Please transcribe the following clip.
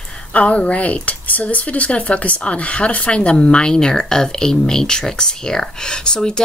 All right, so this video is going to focus on how to find the minor of a matrix here. So we